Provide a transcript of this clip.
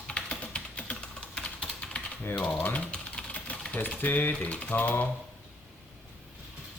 회원 테스트 데이터.